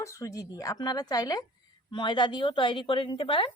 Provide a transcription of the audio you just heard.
সুজি দিয়ে। আপনারা চাইলে ময়দা দিয়েও তৈরি করে নিতে পারেন।